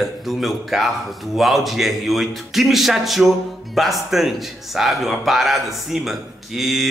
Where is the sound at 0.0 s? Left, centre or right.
Centre.